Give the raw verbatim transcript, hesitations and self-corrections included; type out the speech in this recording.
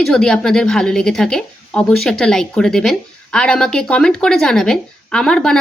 যদি আপনাদের ভালো লেগে থাকে অবশ্যই একটা লাইক করে দেবেন, আর আমাকে কমেন্ট করে জানাবেন আমার বানানো।